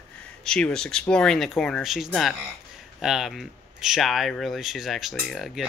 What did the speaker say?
She was exploring the corner. She's not shy, really. She's actually a good